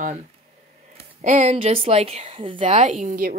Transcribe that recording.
And just like that, you can get